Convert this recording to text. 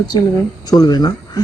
চলবে। চলবে না?